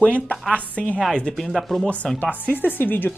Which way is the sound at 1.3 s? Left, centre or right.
Centre.